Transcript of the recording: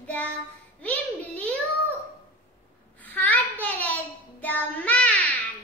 The wind blew harder at the man.